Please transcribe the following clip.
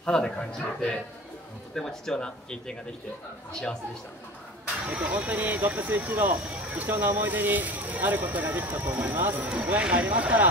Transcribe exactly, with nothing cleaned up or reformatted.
肌で感じれて、とても貴重な経験ができて幸せでした。えっと、本当にドップス一同一生の思い出になることができたと思います。ご縁がありましたら。